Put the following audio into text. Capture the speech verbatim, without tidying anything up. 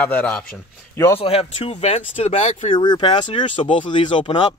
Have that option. You also have two vents to the back for your rear passengers, so both of these open up.